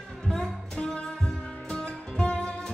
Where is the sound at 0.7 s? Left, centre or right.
Centre.